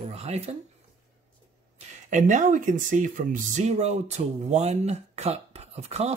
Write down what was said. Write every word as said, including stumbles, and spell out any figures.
Or a hyphen. And now we can see from zero to one cup of coffee.